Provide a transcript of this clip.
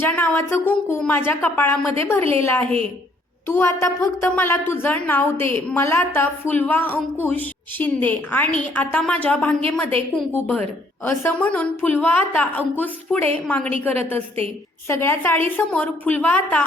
तुझ्या नावाचं कुंकू माझ्या कपाळामध्ये भरलेलं आहे. तू आता फक्त मला तुझं नाव दे. मला आता फुलवा अंकुश शिंदे आणि आता माझ्या भांगेमध्ये कुंकू भर, असं म्हणून फुलवा आता अंकुश पुढे मागणी करत असते. सगळ्या चाळीसमोर फुलवा आता.